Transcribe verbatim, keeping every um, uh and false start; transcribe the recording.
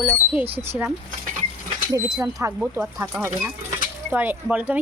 উপলক্ষে এসেছিলাম, ভেবেছিলাম থাকবো, তো আর থাকা হবে না। তো আর বলো তো আমি।